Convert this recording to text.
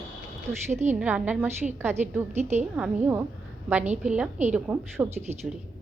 তো সেদিন রান্নার মাসির কাজে ডুব দিতে আমিও বানিয়ে ফেললাম এইরকম সবজি খিচুড়ি।